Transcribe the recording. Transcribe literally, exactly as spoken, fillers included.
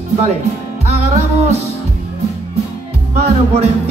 Vale, agarramos mano por encima.